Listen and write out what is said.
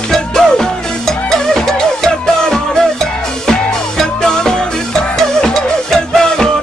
Get down on it. Get down on it. Get down on it. Get down on it.